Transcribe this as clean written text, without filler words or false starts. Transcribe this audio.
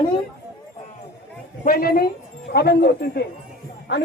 आणि पहिल्याने अभंग होते ते. आणि.